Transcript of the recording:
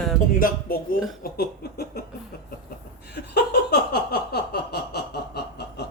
통닭 보고.